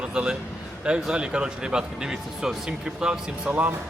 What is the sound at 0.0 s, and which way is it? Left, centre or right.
A man's voice, centre.